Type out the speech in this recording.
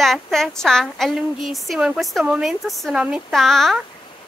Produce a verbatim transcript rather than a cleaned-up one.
Vedete, cioè, è lunghissimo, in questo momento sono a metà.